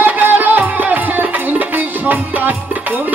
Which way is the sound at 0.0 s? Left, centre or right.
Right.